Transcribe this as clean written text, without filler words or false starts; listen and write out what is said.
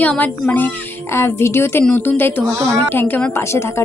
আমার মানে ভিডিওতে নতুন, তাই তোমাকে অনেক thank you আমার পাশে থাকার।